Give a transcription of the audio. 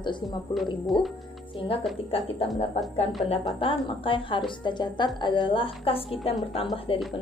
150.000, sehingga ketika kita mendapatkan pendapatan, maka yang harus kita catat adalah kas kita yang bertambah dari